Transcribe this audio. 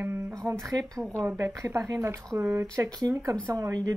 Rentrer pour préparer notre check-in, comme ça il est